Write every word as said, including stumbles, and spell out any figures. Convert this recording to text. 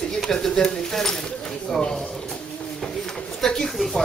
Є п'ятиденний термін. В таких випадках.